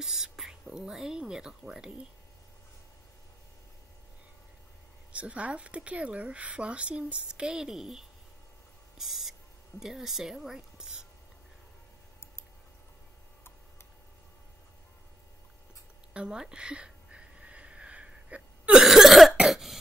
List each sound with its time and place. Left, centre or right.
0.0 s speech: centre
5.1 s a woman's voice: right; by 8.0 s centre
8.9 s owl: centre
9.8 s speech: centre
16.1 s a sound: centre
19.4 s cough: centre